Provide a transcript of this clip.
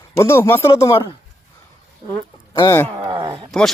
বন্ধু, মাছ তোলো তোমার। হ্যাঁ, তোমার।